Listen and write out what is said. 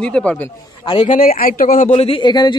নিতে পারবেন। আর এখানে আরেকটা কথা বলে দিই, এখানে।